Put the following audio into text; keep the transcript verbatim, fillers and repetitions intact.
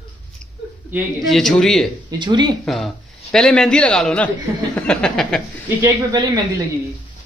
ये ये छुरी है। ये छुरी? हाँ, पहले मेहंदी लगा लो ना। ये केक पे पहले ही मेहंदी लगी हुई।